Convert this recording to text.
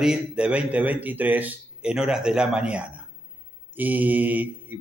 De 2023 en horas de la mañana. Y